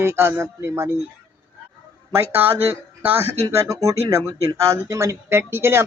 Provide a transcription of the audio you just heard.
এই কাজ আপনি মানে ভাই কাজ কাজ কিন্তু এত কঠিন না, বুঝছেন? কাজ হচ্ছে মানে প্র্যাকটিক্যালি।